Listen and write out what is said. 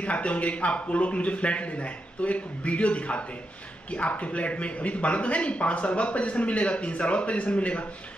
दिखाते होंगे, आप बोलो कि मुझे फ्लैट लेना है तो एक वीडियो दिखाते हैं कि आपके फ्लैट में अभी तो बना तो है नहीं, 5 साल बाद पोजीशन मिलेगा, 3 साल बाद पोजीशन मिलेगा।